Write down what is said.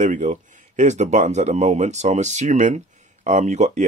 There we go. Here's the buttons at the moment. So I'm assuming you got, yeah,